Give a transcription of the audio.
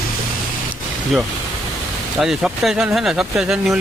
જો આજે સબસ્ટેશન છે ને, સબસ્ટેશનની.